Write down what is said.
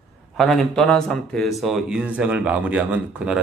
하나님 떠난 상태에서 인생을 마무리하면 그 나라.